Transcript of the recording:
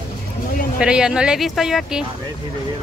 Pero yo no le he visto yo aquí.